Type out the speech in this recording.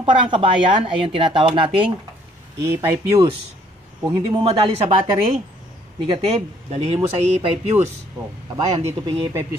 Parang kabayan ay yung tinatawag nating EFI fuse. Kung hindi mo madali sa battery, negative, dalhin mo sa EFI fuse. O, kabayan, dito po yung EFI fuse.